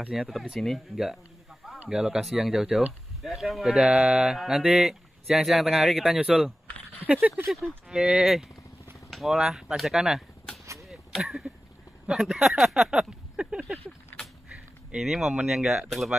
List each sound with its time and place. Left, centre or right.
0.1 s speech: centre
1.9 s speech: centre
7.2 s speech: right
7.9 s speech: centre
10.6 s a sound: right
10.9 s a sound: centre
12.1 s speech: centre
15.0 s speech: centre